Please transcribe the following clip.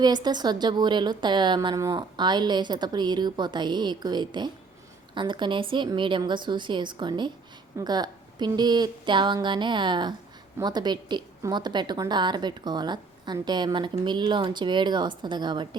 వేస్తే సజ్జ బూరెలు మనము ఆయిల్లో వేసేటప్పుడు ఇరిగిపోతాయి ఎక్కువైతే. అందుకనేసి మీడియంగా చూసి వేసుకోండి. ఇంకా పిండి తేవంగానే మూత పెట్టకుండా ఆరబెట్టుకోవాలి. అంటే మనకి మిల్లులో ఉంచి వేడిగా వస్తుంది కాబట్టి.